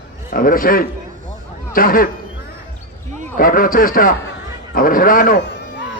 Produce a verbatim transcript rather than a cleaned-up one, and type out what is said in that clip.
আবার সেই জাহিদ কাটানোর চেষ্টা, আবার সে রানু।